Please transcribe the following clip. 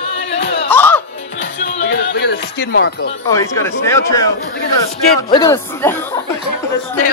Oh! Look at the skid marker. Oh, he's got a snail trail. Look at the skid. Look at the snail.